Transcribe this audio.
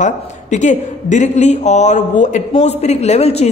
ठीक है, डायरेक्टली, और वो atmospheric level change.